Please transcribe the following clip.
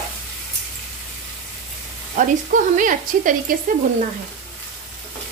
और इसको हमें अच्छी तरीके से भुनना है।